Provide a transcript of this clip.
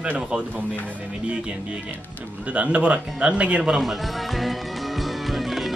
බෑනම කවුද මම මේ ඩී කියන්නේ ඩී කියන්නේ. හොඳ දන්න පොරක් ඈ. දන්න කියන පොරක් මල්ලි.